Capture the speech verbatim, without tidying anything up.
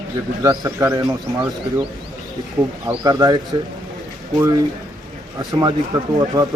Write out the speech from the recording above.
જે ગુજરાત સરકારે એનો સમાવેશ કર્યો એ ખૂબ આવકારદાયક છે. કોઈ અસામાજિક તત્વો અથવા તો